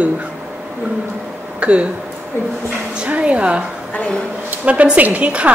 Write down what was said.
คือ ใช่ค่ะ อะไรนะ มันเป็นสิ่งที่ขาด